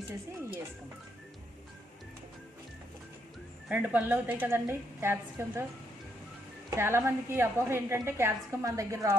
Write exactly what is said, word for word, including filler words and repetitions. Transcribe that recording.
తీసేసి వేసుకుందాం. రెండు పనులు అవుతాయి కదండి క్యాప్సికంతో. చాలామందికి అపోహ ఏంటంటే క్యాప్సికమ్ మన దగ్గర రా.